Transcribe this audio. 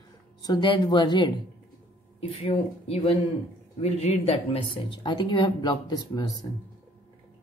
So they're worried if you even will read that message. I think you have blocked this person.